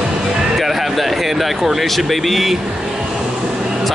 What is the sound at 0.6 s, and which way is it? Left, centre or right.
Speech, centre.